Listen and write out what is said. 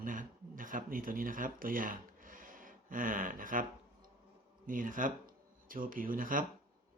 นะครับ นี่ตัวนี้นะครับตัวอย่าง นะครับ นี่นะครับ โชว์ผิวนะครับ